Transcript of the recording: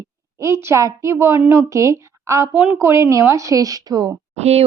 এই চারটি বর্ণকে আপন করে নেওয়া শ্রেষ্ঠ। হে।